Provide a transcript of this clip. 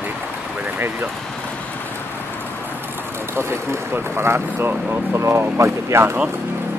Si vede meglio. Non so se è tutto il palazzo o solo qualche piano.